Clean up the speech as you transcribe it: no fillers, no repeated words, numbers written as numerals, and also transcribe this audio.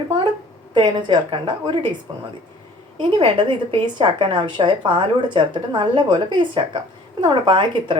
ഒരുപാട് തേന് ചേർക്കണ്ട, 1 ടീസ്പൂൺ മതി. ഇനി വേണ്ടത് ഇത് പേസ്റ്റ് ആക്കാൻ ആവശ്യമായ പാലൂടെ ചേർത്തിട്ട് നല്ലപോലെ പേസ്റ്റ് ആക്കാം. അപ്പം നമ്മുടെ പായ്ക്ക് ഇത്ര.